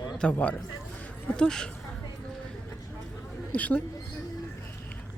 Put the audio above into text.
Товари. Отож, пішли.